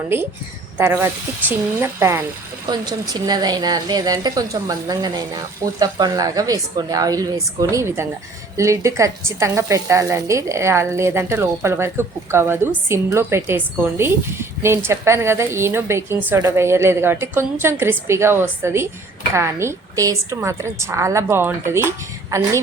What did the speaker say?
తర్వాతకి చిన్న ప్యాన్, కొంచెం చిన్నదైనా లేదంటే కొంచెం మందంగానైనా ఊతప్పంలాగా వేసుకోండి. ఆయిల్ వేసుకొని ఈ విధంగా లిడ్ ఖచ్చితంగా పెట్టాలండి, లేదంటే లోపల వరకు కుక్ అవ్వదు. సిమ్లో పెట్టేసుకోండి. నేను చెప్పాను కదా, Eno baking soda వేయలేదు కాబట్టి కొంచెం క్రిస్పీగా వస్తుంది, కానీ టేస్ట్ మాత్రం చాలా బాగుంటుంది. అన్నీ.